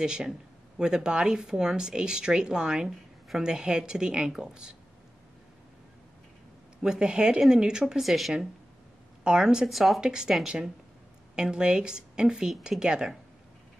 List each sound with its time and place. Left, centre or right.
0.0 s speech: centre
6.8 s speech: centre
9.2 s speech: centre
9.7 s speech: centre
9.9 s speech: centre